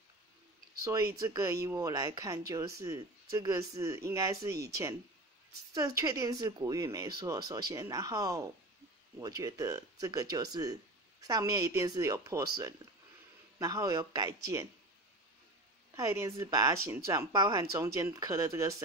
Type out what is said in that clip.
所以这个以我来看，就是这个是应该是以前，这确定是古玉没错。首先，然后我觉得这个就是上面一定是有破损的，然后有改建，它一定是把它形状，包含中间刻的这个神。